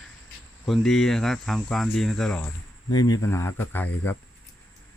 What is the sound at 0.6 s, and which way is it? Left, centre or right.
Speech, centre.